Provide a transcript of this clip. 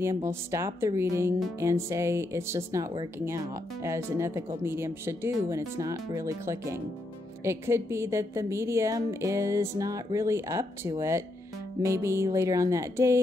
Medium will stop the reading and say it's just not working out, as an ethical medium should do when it's not really clicking. It could be that the medium is not really up to it. Maybe later on that day,